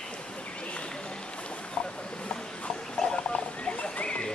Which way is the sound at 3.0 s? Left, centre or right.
Left.